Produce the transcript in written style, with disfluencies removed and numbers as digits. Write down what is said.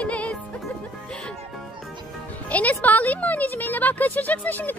Enes. Enes bağlayayım mı anneciğim? Eline bak, kaçıracaksın şimdi.